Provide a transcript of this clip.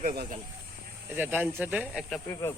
বাগান, এই যে ডান সাইডে একটা পেঁপে।